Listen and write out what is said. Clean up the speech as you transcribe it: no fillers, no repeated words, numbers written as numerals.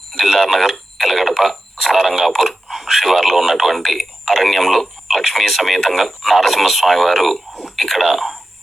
దిల్దార్ నగర్, ఎలగడప, సారంగాపూర్ శివార్లో ఉన్నటువంటి అరణ్యంలో లక్ష్మీ సమేతంగా నారసింహస్వామి వారు ఇక్కడ.